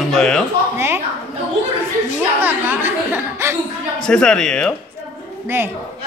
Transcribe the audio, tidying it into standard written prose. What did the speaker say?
거예요? 네? 누군가가. 3살이에요? 네.